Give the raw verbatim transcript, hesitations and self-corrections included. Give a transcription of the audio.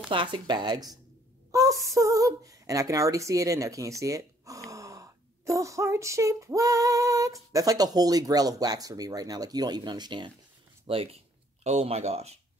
Plastic bags. Awesome. And I can already see it in there. Can you see it? The heart-shaped wax. That's like the holy grail of wax for me right now. Like, you don't even understand. Like, oh my gosh.